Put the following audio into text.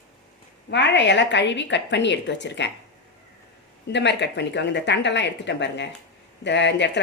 வாழை இலை கழுவி கட் பண்ணி எடுத்து வச்சுருக்கேன். இந்த மாதிரி கட் பண்ணிக்கோங்க. இந்த தண்டெல்லாம் எடுத்துட்டேன் பாருங்கள். இந்த இடத்துல.